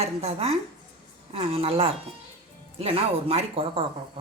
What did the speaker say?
இருந்தால் தான் நல்லாயிருக்கும். இல்லைன்னா ஒரு மாதிரி குழ குழ குழ.